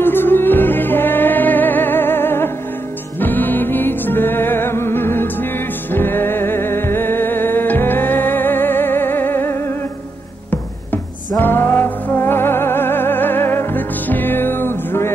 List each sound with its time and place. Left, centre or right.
0.0 s music: left